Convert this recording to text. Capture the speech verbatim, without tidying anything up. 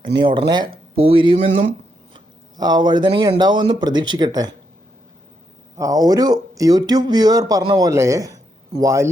ഇനി ഉടനെ പൂ വിരിയുമെന്നും വഴുതനങ്ങ ഉണ്ടാവുമെന്ന് പ്രതീക്ഷിക്കട്ടെ. ഒരു യൂട്യൂബ് വ്യൂവർ പറഞ്ഞ പോലെ വലിയ.